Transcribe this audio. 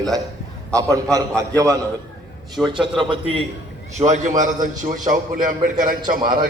आहे. आपण फार भाग्यवान आहोत. शिवछत्रपती शिवाजी महाराजांनी, शिवशाहू फुले आंबेडकरांच्या महाराष्ट्र.